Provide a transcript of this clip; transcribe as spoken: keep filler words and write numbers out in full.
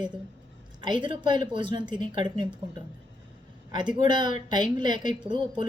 లేదు. ఐదు రూపాయల భోజనం తిని కడుపు నింపుకుంటుంది. అది కూడా టైం లేక ఇప్పుడు.